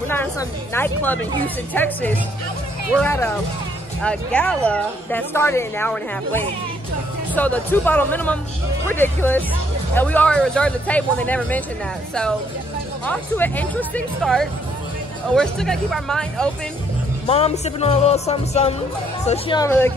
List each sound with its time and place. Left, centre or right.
0.1 s a woman's voice: centre
17.3 s music: centre
19.2 s a woman's voice: centre